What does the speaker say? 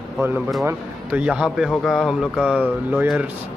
Hall number 1। तो यहाँ पे होगा हम लोग का लॉयर्स।